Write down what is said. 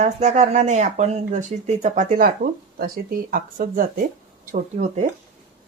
असल्या कारणाने आपण जशी ती चपाती लाटू तशी ती आकसत जाते, छोटी होते.